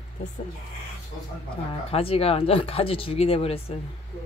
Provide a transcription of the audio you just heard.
됐어. 자, 가지가 완전 가지 죽이 돼버렸어요.